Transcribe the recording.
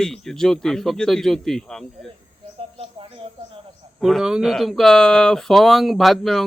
ज्योती, फक्त ज्योती. आमची ज्योती. पूण अंदू तुमकां फोवांक भात मेळोंक.